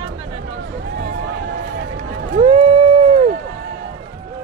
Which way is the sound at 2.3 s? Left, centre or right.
Right.